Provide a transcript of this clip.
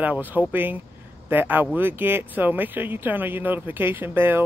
I was hoping that I would get. So make sure you turn on your notification bell.